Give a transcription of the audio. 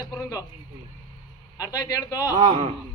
ಅರ್ಥ ಆಯ್ತು ಹೇಳ್ತು.